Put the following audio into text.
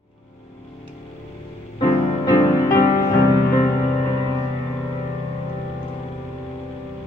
(no speech)